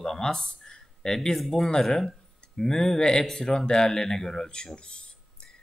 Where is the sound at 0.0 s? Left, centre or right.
Centre.